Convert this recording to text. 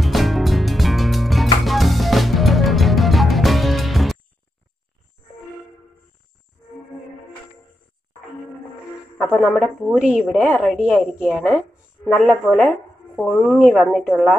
അപ്പോൾ നമ്മുടെ പൂരി ഇവിടെ റെഡിയായിരിക്കുകയാണ്. നല്ല പോലെ പൊങ്ങി വന്നിട്ടുള്ള.